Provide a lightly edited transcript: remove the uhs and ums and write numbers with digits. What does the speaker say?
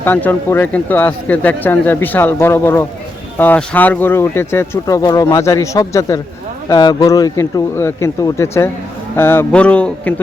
কাঞ্চনপুরে কিন্তু আজকে দেখছেন যে বিশাল বড় বড় ষাঁড় গরু উঠেছে, ছোট বড় মাঝারি সব জাতের গরু কিন্তু উঠেছে। গরু কিন্তু।